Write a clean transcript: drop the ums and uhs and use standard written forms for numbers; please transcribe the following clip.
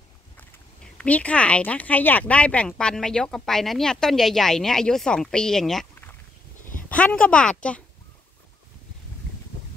มีขายนะใครอยากได้แบ่งปันมายกกันไปนะเนี่ยต้นใหญ่ๆเนี่ยอายุ2 ปีอย่างเงี้ย1,000 กว่าบาทจ้ะ